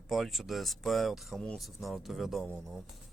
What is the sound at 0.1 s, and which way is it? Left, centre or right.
Speech, centre.